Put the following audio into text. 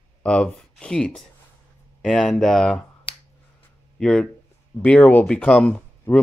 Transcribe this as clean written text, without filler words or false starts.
of heat, and your beer will become room